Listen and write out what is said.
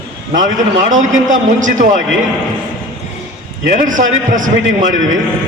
ನಾವು ಇದನ್ನು ಮಾಡೋದಕ್ಕಿಂತ ಮುಂಚಿತವಾಗಿ ಎರಡು ಸಾರಿ ಪ್ರೆಸ್ ಮೀಟಿಂಗ್ ಮಾಡಿದ್ವಿ.